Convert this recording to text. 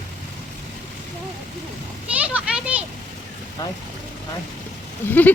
พี่ดูไอสิ ไปไป